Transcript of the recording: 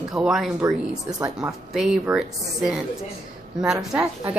Hawaiian Breeze is like my favorite scent. Matter of fact, I